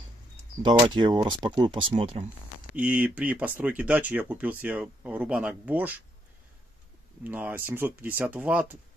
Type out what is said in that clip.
Давайте я его распакую, посмотрим. И при постройке дачи я купил себе рубанок Bosch на 750 ватт.